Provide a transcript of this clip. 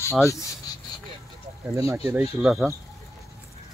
आज पहले मैं अकेला ही चल रहा था।